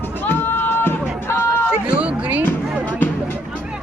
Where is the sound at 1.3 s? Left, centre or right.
Left.